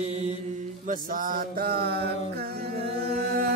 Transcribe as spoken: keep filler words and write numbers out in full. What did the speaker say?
Masata.